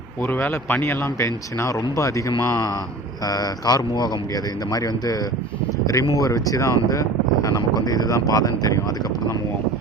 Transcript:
ஒரு வேளை பனியெல்லாம் பேஞ்சுச்சுன்னா ரொம்ப அதிகமாக கார் மூவ் ஆக முடியாது. இந்த மாதிரி வந்து ரிமூவர் வச்சு தான் வந்து நமக்கு வந்து இதுதான் பாதைன்னு தெரியும். அதுக்கப்புறம் தான் மூவ் ஆகும்.